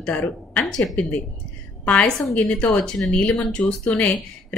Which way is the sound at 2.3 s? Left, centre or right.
Centre.